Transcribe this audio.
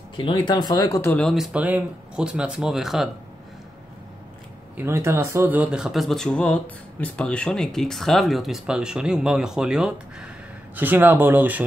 כי לא ניתן לפרק אותו לעוד מספרים חוץ מעצמו ואחד. אם לא ניתן לעשות זאת, נחפש בתשובות מספר ראשוני, כי x חייב להיות מספר ראשוני, ומה הוא יכול להיות? 64 הוא לא ראשוני.